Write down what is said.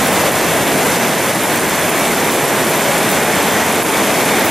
(no speech)